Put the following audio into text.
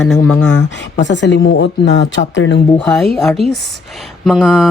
Ng mga masasalimuot na chapter ng buhay, Aries. Mga